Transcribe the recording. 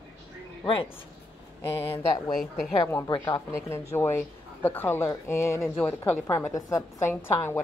rinse. And that way the hair won't break off and they can enjoy the color and enjoy the curly perm at the same time.